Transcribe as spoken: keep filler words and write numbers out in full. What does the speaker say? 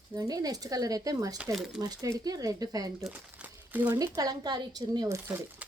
ఇదిగోండి, next colour అయితే mustard. మస్టర్డ్కి red pant. ఇదిగోండి, కలంకారీ చున్నీ వస్తుంది.